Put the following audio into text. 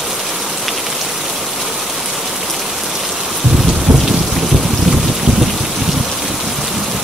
(no speech)